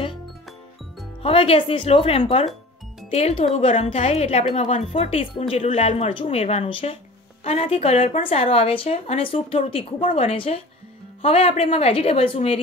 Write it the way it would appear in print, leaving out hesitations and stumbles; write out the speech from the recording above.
હવે ગેસની slow flame પર તેલ થોડું ગરમ થાય એટલે આપણે એમાં 1/4 ટીસ્પૂન જેટલું લાલ મરચું ઉમેરવાનું છે. આનાથી કલર પણ સારો આવે છે અને સૂપ થોડું તીખું પણ બને છે. હવે આપણે એમાં વેજીટેબલ્સ ઉમેરી.